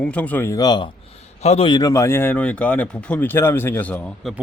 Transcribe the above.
공청소기가 하도 일을 많이 해놓으니까 안에 부품이 결함이 생겨서 그